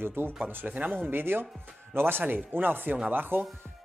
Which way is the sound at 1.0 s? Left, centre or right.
Right.